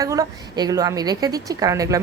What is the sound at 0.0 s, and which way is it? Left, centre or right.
A woman's voice, centre.